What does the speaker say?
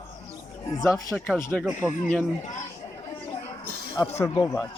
Zawsze każdego powinien absorbować.